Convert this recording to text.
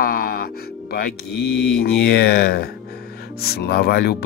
Богине. Слова любви.